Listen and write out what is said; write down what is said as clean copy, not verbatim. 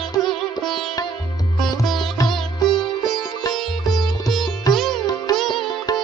(no speech)